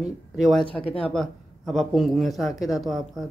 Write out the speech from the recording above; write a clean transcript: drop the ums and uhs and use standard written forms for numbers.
Riwayat sakitnya apa? Apa punggungnya sakit atau apa?